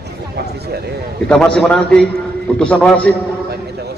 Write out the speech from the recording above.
Kita masih menanti putusan wasit.